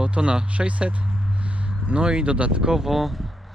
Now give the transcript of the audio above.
Tona 600. No i dodatkowo